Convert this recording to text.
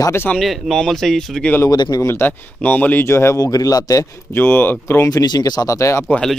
यहाँ पे सामने नॉर्मल से ही सुजुकी का लोगो देखने को मिलता है। नॉर्मली जो है वो ग्रिल आते हैं जो क्रोम फिनिशिंग के साथ आता है। आपको हेलोजन।